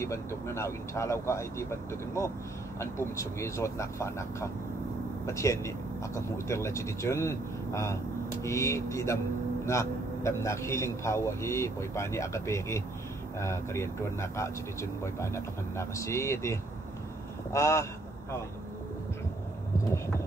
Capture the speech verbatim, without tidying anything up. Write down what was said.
Bantuk na nau in tha lo ka ai ti bantuk in mu an pum chung i zawtnak fahnak kha Pathian nih a ka hmuhter le cuticun hi tidamnak damnak healing power hi Bawipa nih a ka pek i ka rianṭuannak ah cuticun Bawipa nih a ka hmannak a si ti. Ah.